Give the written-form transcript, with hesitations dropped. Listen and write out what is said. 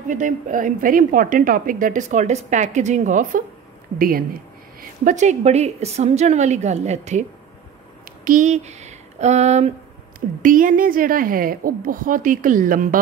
With a very important topic that is called as packaging of DNA. بچے، اک بڑی سمجھن والی گل ہے ایتھے کہ DNA جیہڑا ہے، اوہ بہت اک لمبا۔